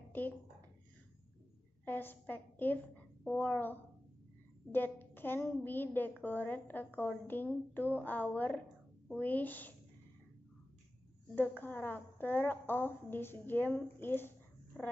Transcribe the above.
Respective world that can be decorated according to our wish. The character of this game is.